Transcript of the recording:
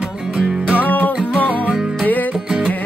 No more. It